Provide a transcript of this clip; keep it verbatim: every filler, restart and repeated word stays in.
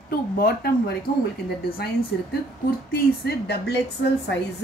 To bottom வரைக்கும் உங்களுக்கு இந்த டிசைன்ஸ் இருக்குது. Kurtis double XL size.